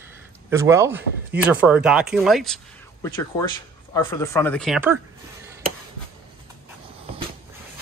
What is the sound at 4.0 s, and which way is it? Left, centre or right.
Speech, centre.